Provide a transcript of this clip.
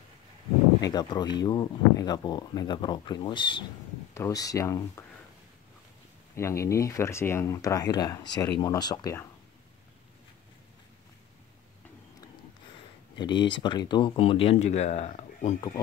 Mega Pro Hiu, Mega Pro Primus. Terus yang ini versi yang terakhir ya, seri monoshock ya. Jadi seperti itu. Kemudian juga untuk